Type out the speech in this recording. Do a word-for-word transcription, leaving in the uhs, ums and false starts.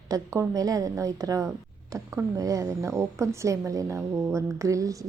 ತೆಕ್ಕೊಂಡ್ಮೇಲೆ ಅದನ್ನು ಈ ಥರ ತಕ್ಕೊಂಡ್ಮೇಲೆ ಅದನ್ನು ಓಪನ್ ಫ್ಲೇಮಲ್ಲಿ ನಾವು ಒಂದು ಗ್ರಿಲ್.